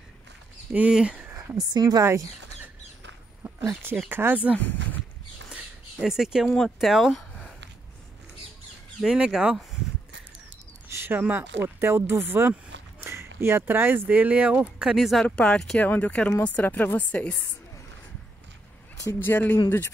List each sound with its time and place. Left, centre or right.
0.7 s speech: centre
1.6 s a woman's voice: right
4.1 s speech: right
4.6 s speech: left
5.9 s speech: centre
7.2 s a sound: centre
9.0 s speech: centre
10.9 s speech: right; by 15.2 s centre
15.2 s speech: centre
15.8 s speech: centre
19.1 s speech: left